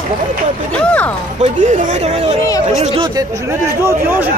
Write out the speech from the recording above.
Давай, пойди. No. Пойди, давай, давай, давай. Они ждут, люди ждут, ежик.